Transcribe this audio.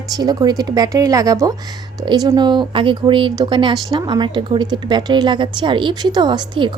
ছিল ঘড়িতে একটু ব্যাটারি লাগাবো, তো এই জন্য আগে ঘড়ির দোকানে আসলাম। আমার একটা ঘড়িতে একটু ব্যাটারি লাগাচ্ছি। আর ইপসি তো অস্থির।